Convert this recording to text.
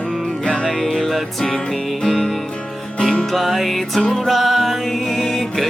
ไงละทีนี้ ยิ่งไกลเท่าไร ก็